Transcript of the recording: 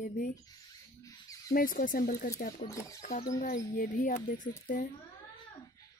ये भी मैं इसको असेंबल करके आपको दिखा दूंगा। ये भी आप देख सकते हैं।